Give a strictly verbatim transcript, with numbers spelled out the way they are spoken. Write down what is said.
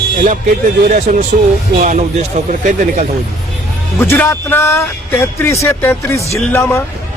એટલે આપ કઈ રીતે જોઈ રહ્યા છો અને શું આનો ઉદ્દેશ થવો, કઈ રીતે નિકાલ થવો જોઈએ? ગુજરાતના તેત્રીસે તેત્રીસ જિલ્લામાં.